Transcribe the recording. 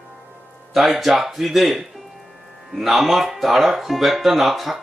তাই যাত্রীদের নামার তাড়া খুব একটা না।